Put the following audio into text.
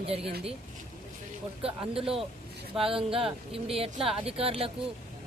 జరిగింది. అందులో భాగంగా ఇమ్మీడియట్ల అధికారులకు.